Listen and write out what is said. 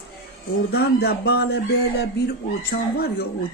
Oradan da böyle böyle bir uçan var ya.